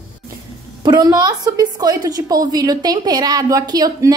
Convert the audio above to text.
Pro nosso biscoito de polvilho temperado, aqui eu,